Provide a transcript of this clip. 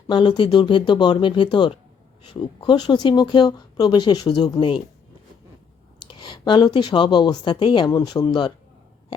মালতীর দুর্ভেদ্য বর্মের ভেতর সূক্ষ্ম সূচিমুখেও প্রবেশের সুযোগ নেই। মালতী সব অবস্থাতেই এমন সুন্দর।